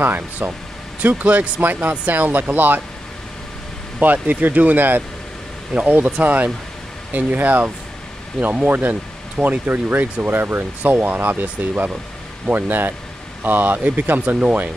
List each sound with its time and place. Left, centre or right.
0.0 s speech: right
1.0 s speech: right
4.0 s speech: right